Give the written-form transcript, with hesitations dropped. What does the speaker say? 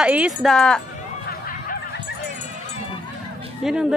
Isda. Yan ang